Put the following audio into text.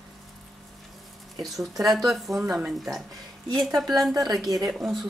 El sustrato es fundamental y esta planta requiere un